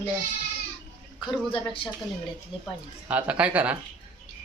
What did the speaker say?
लय असतं. खरबुजापेक्षा कलिंगड्यात लय पाणी असतं. आता काय करा.